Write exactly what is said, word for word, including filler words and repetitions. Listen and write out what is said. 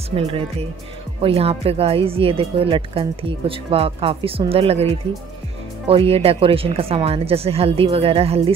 मिल रहे थे। और यहाँ पे गाइस ये देखो लटकन थी कुछ, काफ़ी सुंदर लग रही थी। और ये डेकोरेशन का सामान है, जैसे हल्दी वगैरह, हल्दी।